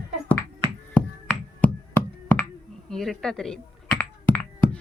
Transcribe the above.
இருட்டா தெரியுது.